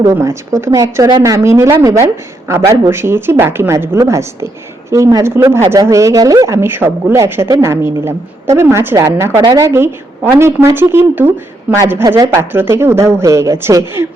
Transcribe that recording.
পুরো মাছ। প্রথমে এক চড়া নামিয়ে নিলাম, এবার আবার বসিয়েছি বাকি মাছগুলো ভাজতে। এই মাছগুলো ভাজা হয়ে গেলে আমি সবগুলো একসাথে নামিয়ে নিলাম। তবে মাছ রান্না করার আগেই অনেক মাছই কিন্তু মাছ ভাজার পাত্র থেকে উধাও হয়ে গেছে।